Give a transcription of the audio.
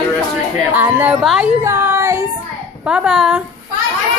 The rest of your camp. I know. Bye, you guys. Bye-bye. Bye.